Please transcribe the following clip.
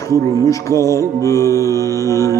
Kurumuş kalmış.